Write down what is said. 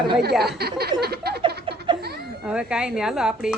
વાગ્યા. હવે કાંઈ નહીં, હાલો આપણી.